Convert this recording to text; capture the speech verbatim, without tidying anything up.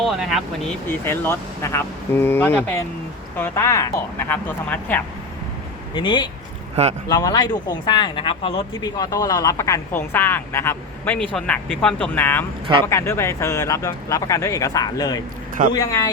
นะครับ วันนี้present รถนะครับ อืม ก็จะเป็น Toyota นะครับตัว Smart Cab ทีนี้ ฮะ เรามาไล่ดูโครงสร้างนะครับพอรถที่ Big Auto เรารับประกันโครงสร้างนะครับ ไม่มีชนหนักพลิกคว่ำจมน้ำ ครับ รับประกันด้วยใบ cer รับรับประกันด้วยเอกสารเลย ครับ ดูยังไง